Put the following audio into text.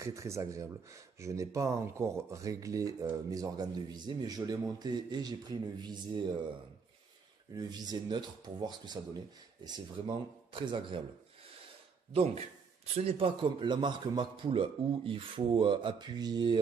Très très agréable. Je n'ai pas encore réglé mes organes de visée, mais je l'ai monté et j'ai pris une visée neutre pour voir ce que ça donnait. Et c'est vraiment très agréable. Donc, ce n'est pas comme la marque Magpul où il faut appuyer